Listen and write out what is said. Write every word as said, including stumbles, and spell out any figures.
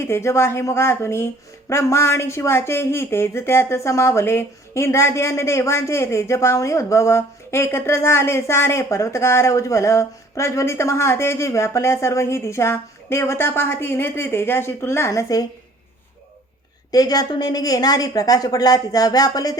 तेज वाहे मुखातुनी. ब्रह्मा आणि शिवाचेही तेज त्यात समावले. इंद्रादी अन्य देवांचे तेज पाहुणे उद्भव. एकत्र झाले सारे पर्वतकार उज्ज्वल. प्रज्वलित महातेज व्यापल्या सर्व ही दिशा. देवता पाहती नेत्री तेजाशी तुलना नसे. तेजातून निघे नारी प्रकाश पडला तिचा. व्यापले.